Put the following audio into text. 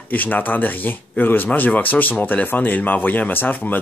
Et je n'entendais rien. Heureusement, j'ai Voxer sur mon téléphone et il m'a envoyé un message pour me